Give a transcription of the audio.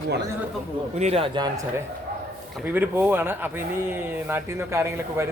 ഉനീര ജാൻസറെ. അപ്പോൾ ഇവർ പോവുകയാണ്. അപ്പോൾ ഇനി നാട്ടിൽ നിന്നൊക്കെ ആരെങ്കിലുമൊക്കെ.